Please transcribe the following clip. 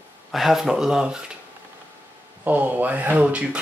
I have not loved. Oh, I held you.